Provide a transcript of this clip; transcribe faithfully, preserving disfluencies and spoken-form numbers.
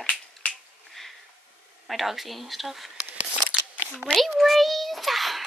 My dog's eating stuff. Ray Ray's.